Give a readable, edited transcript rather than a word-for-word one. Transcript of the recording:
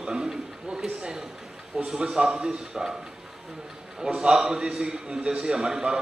वो किस टाइम होता है? वो सुबह 7 बजे से स्टार्ट और 7 बजे से जैसे हमारी 12।